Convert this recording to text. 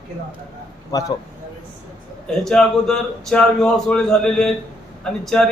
केला होता का? पाचवा. ह्याच्या अगोदर चार विवाह सोहळे झालेले आहेत आणि चार.